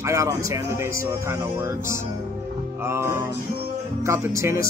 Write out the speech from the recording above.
I got on tan today, so it kind of works. Got the tennis.